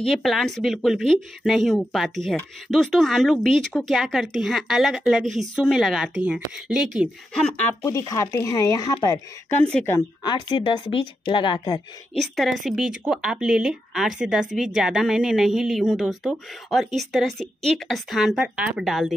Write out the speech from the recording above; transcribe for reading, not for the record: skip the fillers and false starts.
ये प्लांट्स बिल्कुल भी नहीं उग पाती है। दोस्तों हम लोग बीज को क्या करते हैं, अलग अलग हिस्सों में लगाते हैं, लेकिन हम आपको दिखाते हैं यहाँ पर कम से कम 8 से 10 बीज लगाकर। इस तरह से बीज को आप ले लें, 8 से 10 बीज, ज़्यादा मैंने नहीं ली हूँ दोस्तों। और इस तरह से एक स्थान पर आप डाल दें।